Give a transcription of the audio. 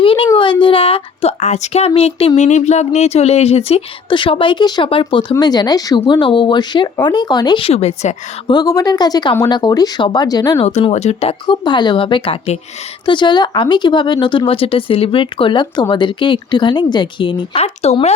Evening বন্ধুরা। তো আজকে আমি একটি মিনি ব্লগ নিয়ে চলে এসেছি। তো সবাইকে সবার প্রথমে জানাই শুভ নববর্ষের অনেক অনেক শুভেচ্ছা। ভগবানের কাছে কামনা করি সবার যেন নতুন বছরটা খুব ভালোভাবে কাটে। তো চলো আমি কিভাবে নতুন বছরটা সেলিব্রেট করলাম তোমাদেরকে একটুখানি দেখিয়ে নিই। আর তোমরা